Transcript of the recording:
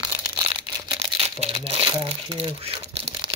For our next pack here.